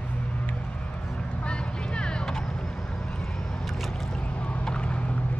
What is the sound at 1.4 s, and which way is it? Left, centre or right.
Vehicle, left.